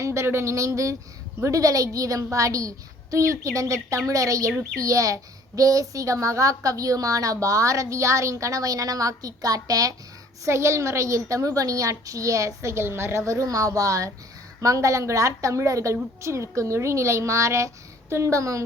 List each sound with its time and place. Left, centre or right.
0.0 s a woman's voice: right
10.4 s a woman's voice: right